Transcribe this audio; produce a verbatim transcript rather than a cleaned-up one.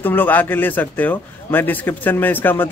तुम लोग आके ले सकते हो। मैं डिस्क्रिप्शन में इसका मतलब।